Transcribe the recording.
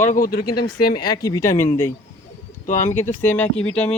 বড় কবুতর কিন্তু আমি সেম একই ভিটামিন দেই। তো আমি কিন্তু সেম একই ভিটামিন।